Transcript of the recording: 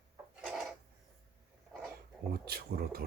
우측으로.